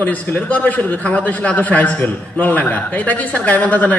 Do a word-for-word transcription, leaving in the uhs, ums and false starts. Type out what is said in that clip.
স্কুলের গর্বের শুরু খামাদেশিল আদর্শ হাই স্কুল নলডাঙ্গা। এটা কি স্যার গাইবান্ধা জেলার?